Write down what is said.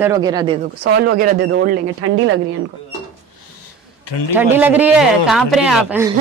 वगैरह दे दो, सॉल वगैरह दे दो, ओढ़ लेंगे, ठंडी लग रही है इनको। ठंडी लग रही है? कहाँ पर हैं आप?